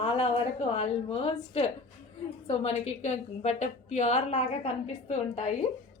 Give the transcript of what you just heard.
వరకు almost. So మనకి but pure లాగా కనిపిస్తూ ఉంటాయి.